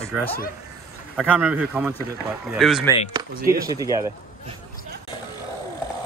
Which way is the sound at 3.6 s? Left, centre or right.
Centre.